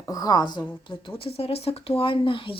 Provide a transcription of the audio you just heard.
Газову плиту, це зараз актуально.